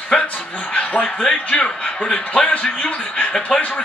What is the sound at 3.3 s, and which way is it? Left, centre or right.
Speech, left.